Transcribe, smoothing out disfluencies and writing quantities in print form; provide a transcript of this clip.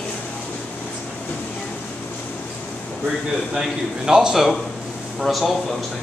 Yeah. Very good, thank you. And also, for us old folks, they